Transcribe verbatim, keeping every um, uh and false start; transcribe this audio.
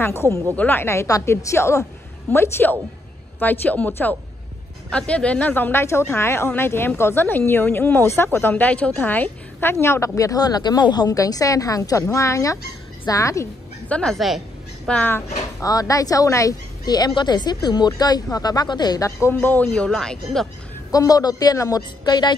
Hàng khủng của cái loại này toàn tiền triệu rồi, mấy triệu, vài triệu một chậu. À, tiếp đến là dòng đai châu Thái. Hôm nay thì em có rất là nhiều những màu sắc của dòng đai châu Thái khác nhau, đặc biệt hơn là cái màu hồng cánh sen, hàng chuẩn hoa nhá. Giá thì rất là rẻ. Và uh, đai châu này thì em có thể ship từ một cây, hoặc các bác có thể đặt combo nhiều loại cũng được. Combo đầu tiên là một cây đai.